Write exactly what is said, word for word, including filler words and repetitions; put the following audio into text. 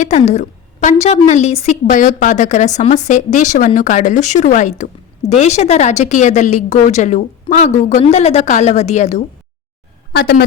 ತಂದರು. ಪಂಜಾಬ್ನಲ್ಲಿ ಸಿಖ್ ಭಯೋತ್ಪಾದಕರ ಸಮಸ್ಯೆ ದೇಶವನ್ನು ಕಾಡಲು ಶುರುವಾಯಿತು. ದೇಶದ ರಾಜಕೀಯದಲ್ಲಿ ಗೋಜಲು ಹಾಗೂ ಗೊಂದಲದ ಕಾಲಾವಧಿ ಅದು. ಹತ್ತೊಂಬತ್ತು.